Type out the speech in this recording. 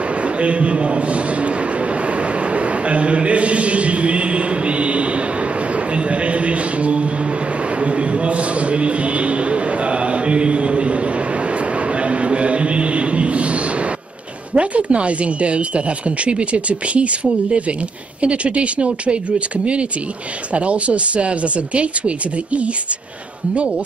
Every month. And the relationship between the inter-ethnic group with the host community are very cordial, and we are living in peace. Recognizing those that have contributed to peaceful living in the traditional trade route community that also serves as a gateway to the east, north,